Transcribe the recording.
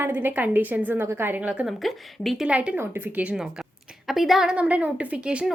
ഇതിന്റെ കണ്ടീഷൻസ് എന്നൊക്കെ കാര്യങ്ങളൊക്കെ നമുക്ക് ഡീറ്റെയിൽ ആയിട്ട് നോട്ടിഫിക്കേഷൻ നോക്കാം. അപ്പോൾ ഇതാണ് നമ്മുടെ നോട്ടിഫിക്കേഷൻ.